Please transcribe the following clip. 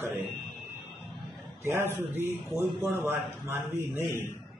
કરે ત્યાં સુધી કોઈ પણ વાત માનવી નહીં.